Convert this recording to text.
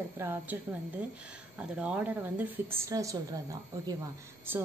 இருக்கிற ஆப்ஜெக்ட் வந்து அதோட ஆர்டரை வந்து ஃபிக்ஸ்டாக சொல்கிறது தான், ஓகேவா? ஸோ.